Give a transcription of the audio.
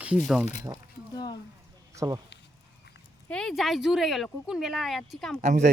কি দম দেখাও। দম। চলো। এই যাই জুড়ে গেল, কোন বেলা যাচ্ছি কাম। আমি যাই।